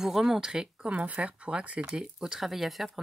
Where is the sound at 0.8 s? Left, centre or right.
Right.